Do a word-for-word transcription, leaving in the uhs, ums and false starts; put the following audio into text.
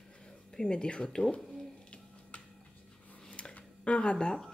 On peut y mettre des photos. Un rabat.